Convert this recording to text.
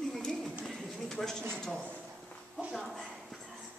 Again, any questions at all? Hope not.